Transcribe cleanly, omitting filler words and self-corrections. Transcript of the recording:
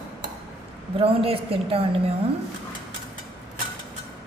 Brown rice తింటామండి మేము.